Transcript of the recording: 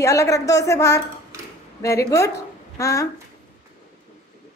अलग रख दो इसे बाहर। Very good. हाँ।